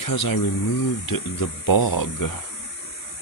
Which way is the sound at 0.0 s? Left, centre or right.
Left.